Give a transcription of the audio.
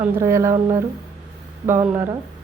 అందరూ ఎలా ఉన్నారు? బాగున్నారా?